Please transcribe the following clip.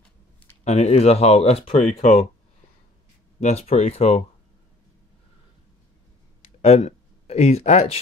And it is a Hulk. That's pretty cool. That's pretty cool. And he's actually